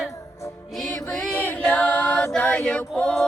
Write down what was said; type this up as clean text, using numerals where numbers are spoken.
І виглядає в.